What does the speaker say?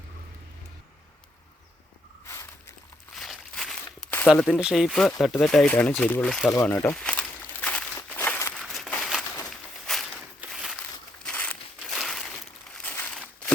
സ്ഥലത്തിന്റെ ഷേപ്പ് തട്ടുതട്ടായിട്ടാണ്, ചെരിവുള്ള സ്ഥലമാണ് കേട്ടോ.